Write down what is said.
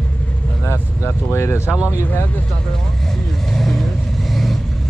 And that's the way it is. How long you've had this? Not very long? 2 years. 2 years?